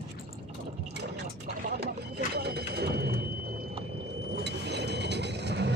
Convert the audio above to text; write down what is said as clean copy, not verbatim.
Baka.